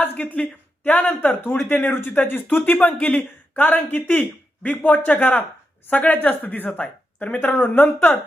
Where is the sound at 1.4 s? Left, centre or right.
Left.